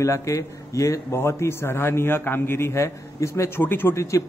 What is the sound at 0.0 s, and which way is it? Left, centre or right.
A man's voice, left.